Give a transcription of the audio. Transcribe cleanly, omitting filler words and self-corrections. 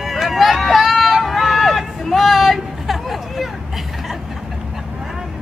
Rebecca! Come on!